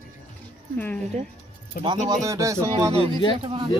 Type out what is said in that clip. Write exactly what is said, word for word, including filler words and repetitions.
হুম। বাঁধো বাঁধো, এটা সঙ্গে বাঁধো।